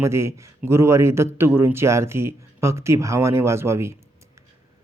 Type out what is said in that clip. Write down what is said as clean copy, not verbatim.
मध्ये गुरुवारी दत्तगुरूंची आरती भक्तिभावाने वाजवावी.